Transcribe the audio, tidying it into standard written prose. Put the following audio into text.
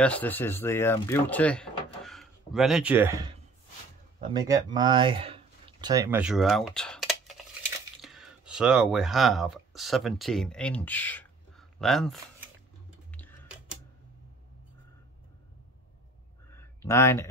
Yes, this is the Beauty Renergie. Let me get my tape measure out. So we have 17 inch length, 9